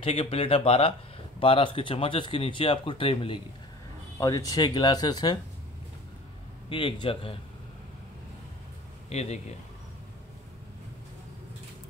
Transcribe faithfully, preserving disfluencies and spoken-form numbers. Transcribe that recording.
ठीक है, प्लेट है बारह बारह उसके चम्मच, इसके नीचे आपको ट्रे मिलेगी। और ये छः गिलासेस है, ये एक जग है, ये देखिए।